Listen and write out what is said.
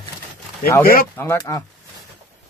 เต็ม เอา เกือบ น้องรักเอา